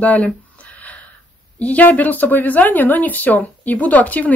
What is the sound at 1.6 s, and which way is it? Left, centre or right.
Speech, left.